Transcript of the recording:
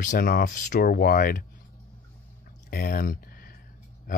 Off store-wide, and